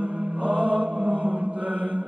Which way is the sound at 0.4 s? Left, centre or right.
Right.